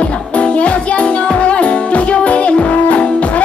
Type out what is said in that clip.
Yes, you know. Do you really know?